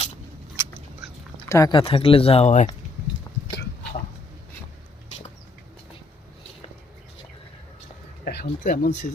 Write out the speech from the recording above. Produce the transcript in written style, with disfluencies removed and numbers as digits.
টাকা থাকলে যাওয়া হয়। এখন তো এমন।